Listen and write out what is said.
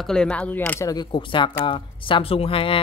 Cứ lên mã giúp em sẽ là cái cục sạc Samsung 2A.